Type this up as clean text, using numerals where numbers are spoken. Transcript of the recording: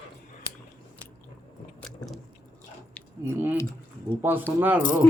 Gopal সোনার।